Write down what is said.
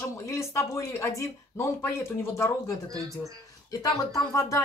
Или с тобой, или один, но он поедет, у него дорога эта идет. И там вода.